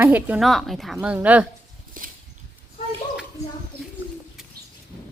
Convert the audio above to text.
เฮ็ดอยู่นอกไอ้ถามมึงเด้อ